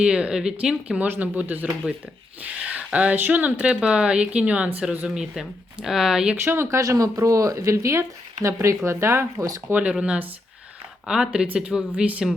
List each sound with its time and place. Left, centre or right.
0.0 s speech: right
1.2 s speech: right
3.6 s speech: right
5.0 s speech: centre
6.3 s speech: right
6.7 s speech: right
9.7 s speech: right
11.0 s speech: centre